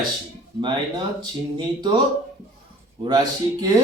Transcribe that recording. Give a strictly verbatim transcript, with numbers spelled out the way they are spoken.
রাশি, মাইনাস চিহ্নিত রাশিকে।